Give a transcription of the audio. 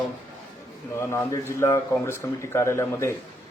नांदेड जिल्हा काँग्रेस कमिटी कार्यालयामध्ये.